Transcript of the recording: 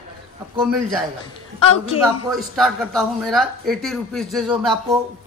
आपको मिल जाएगा। तो अभी मैं आपको स्टार्ट करता हूँ मेरा 80 रुपीज़ से, जो मैं आपको।